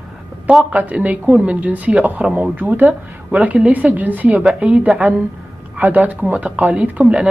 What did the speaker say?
طاقة إنه يكون من جنسية أخرى موجودة، ولكن ليست جنسية بعيدة عن عاداتكم وتقاليدكم، لأن.